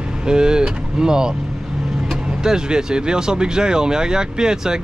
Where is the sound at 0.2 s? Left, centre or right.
Centre.